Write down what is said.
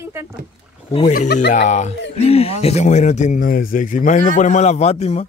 Intento. ¡Huela! Esta mujer no tiene nada de sexy. Imagínate ponemos a la Fátima.